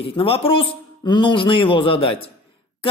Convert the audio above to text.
На вопрос, нужно его задать.